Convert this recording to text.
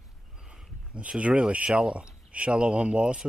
This is really shallow, shallow on water.